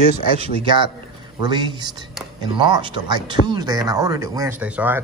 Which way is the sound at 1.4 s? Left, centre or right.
Centre.